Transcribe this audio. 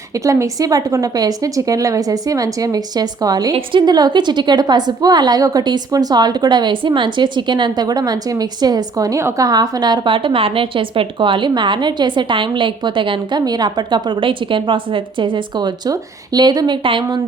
ఇట్లా మిక్సీ పట్టుకున్న పేస్ట్ని చికెన్లో వేసేసి మంచిగా మిక్స్ చేసుకోవాలి. నెక్స్ట్ ఇందులోకి చిటికెడు పసుపు, అలాగే ఒక tea spoon salt కూడా వేసి మంచిగా చికెన్ అంతా కూడా మంచిగా మిక్స్ చేసేసుకొని ఒక half an hour పాటు మ్యారినేట్ చేసి పెట్టుకోవాలి. మ్యారినేట్ చేసే టైం లేకపోతే కనుక మీరు అప్పటికప్పుడు కూడా ఈ చికెన్ ప్రాసెస్ అయితే చేసేసుకోవచ్చు. లేదు మీకు టైం ఉంది.